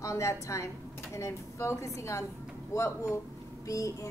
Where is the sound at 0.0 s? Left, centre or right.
Left.